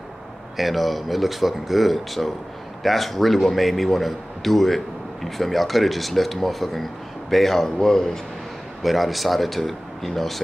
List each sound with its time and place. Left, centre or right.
0.6 s speech: centre
8.8 s speech: centre